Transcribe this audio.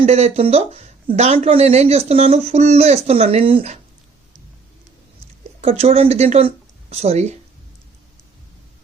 ఏదైతుందో దాంట్లో నేనేం చేస్తున్నాను, ఫుల్ వేస్తున్నాను. ఇక్కడ చూడండి దీంట్లో, సారీ.